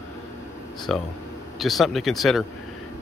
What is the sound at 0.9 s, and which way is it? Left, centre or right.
Speech, centre.